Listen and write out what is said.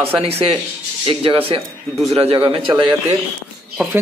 आसानी से एक जगह से दूसरा जगह में चला जाते हैं। और फ्रेंड्स।